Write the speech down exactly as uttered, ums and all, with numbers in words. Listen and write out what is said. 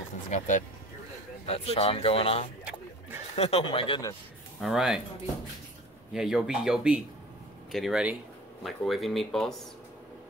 It's got that that charm going on. Oh my goodness. All right. Yeah, yo be, yo be. Getting ready. Microwaving meatballs.